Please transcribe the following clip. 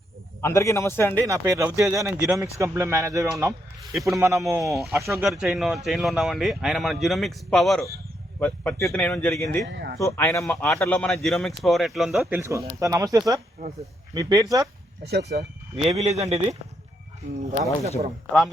అందరికీ నమస్తే అండి. నా పేరు రవితేజ. నేను జినోమిక్స్ కంపెనీ మేనేజర్గా ఉన్నాం. ఇప్పుడు మనము అశోక్ గారి చైన్లో ఉన్నామండి. ఆయన మన జినోమిక్స్ పవర్ పత్తి విత్తనం వేయడం జరిగింది. సో ఆయన ఆటలో మన జినోమిక్స్ పవర్ ఎట్లా ఉందో తెలుసుకుందాం. సార్ నమస్తే సార్. మీ పేరు సార్? అశోక్ సార్. ఏ విలేజ్ అండి ఇది? రామకృష్ణపురం. రామ్.